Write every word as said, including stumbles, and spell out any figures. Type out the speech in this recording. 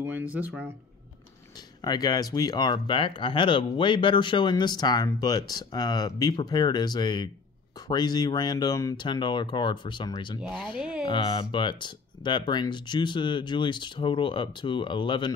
Wins this round. All right, guys, we are back. I had a way better showing this time, but uh, Be Prepared is a crazy random ten dollar card for some reason. Yeah, it is. Uh, but that brings Juice, Julie's total up to eleven.